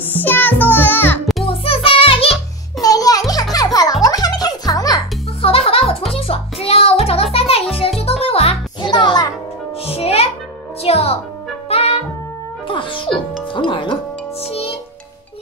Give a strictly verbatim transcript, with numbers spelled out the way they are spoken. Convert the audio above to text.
吓死我了！五四三二一，美丽，你喊太快了，我们还没开始藏呢。好吧，好吧，我重新说，只要我找到三袋零食，就都归我啊。知道了。十、九、八，大树藏哪儿呢？七。